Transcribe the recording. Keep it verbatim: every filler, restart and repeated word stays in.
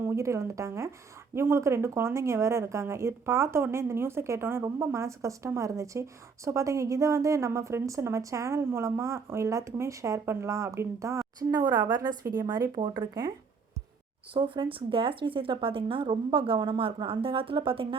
உயிர் இழந்துட்டாங்க. இவங்களுக்கு ரெண்டு குழந்தைங்க வேறு இருக்காங்க. இது பார்த்த உடனே, இந்த நியூஸை கேட்டோடனே ரொம்ப மனசு கஷ்டமாக இருந்துச்சு. ஸோ பார்த்தீங்கன்னா இதை வந்து நம்ம ஃப்ரெண்ட்ஸு நம்ம சேனல் மூலமாக எல்லாத்துக்குமே ஷேர் பண்ணலாம் அப்படின்னு தான் சின்ன ஒரு அவேர்னஸ் வீடியோ மாதிரி போட்டிருக்கேன். So friends, case விஷயத்தில் பார்த்தீங்கன்னா ரொம்ப கவனமாக இருக்கணும். அந்த காலத்தில் பார்த்தீங்கன்னா.